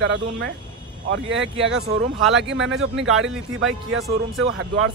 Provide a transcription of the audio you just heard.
देहरादून में, और ये है किया का शोरूम। हालांकि मैंने जो अपनी गाड़ी ली थी भाई किया शोरूम से, वो हरिद्वार।